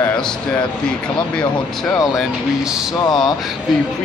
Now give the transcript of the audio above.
At the Columbia Hotel, and we saw the